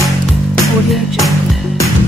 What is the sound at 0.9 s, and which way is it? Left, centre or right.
Music, centre.